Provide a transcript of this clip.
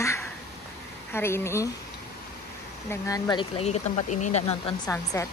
Hari ini dengan balik lagi ke tempat ini dan nonton sunset.